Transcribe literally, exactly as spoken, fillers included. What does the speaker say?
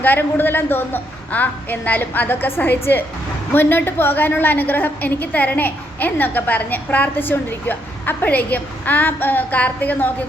അഹങ്കാരം കൂടുതലാന്ന് തോന്നുന്നു. ആ എന്നാലും അതൊക്കെ സഹിച്ച് മുന്നോട്ട് പോകാനുള്ള അനുഗ്രഹം എനിക്ക് തരണേ എന്നൊക്കെ പറഞ്ഞ് പ്രാർത്ഥിച്ചുകൊണ്ടിരിക്കുക. അപ്പോഴേക്കും ആ കാർത്തിക നോക്കി.